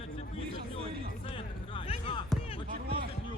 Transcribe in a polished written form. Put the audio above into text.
Отчепись від нього, він в центр грає. Сам, отчепись від нього.